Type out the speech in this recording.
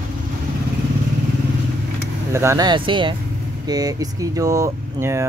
लगाना ऐसे है कि इसकी जो।